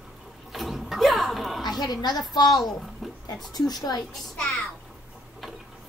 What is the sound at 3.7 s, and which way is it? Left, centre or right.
Speech, left.